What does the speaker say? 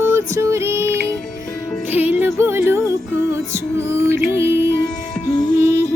লুকোচুরি, খেলবো লুকোচুরি।